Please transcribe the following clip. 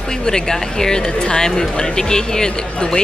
If we would have got here the time we wanted to get here, the